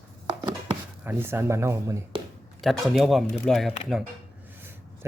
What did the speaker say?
อาหารอีสานบ้านเฮาครับมื้อนี้ จัดข้าวเหนียวพร้อมเรียบร้อยครับพี่น้อง